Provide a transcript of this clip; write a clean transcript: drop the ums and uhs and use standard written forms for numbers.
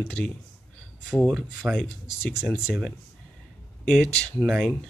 3, 4, 5, 6 and 7, 8, 9.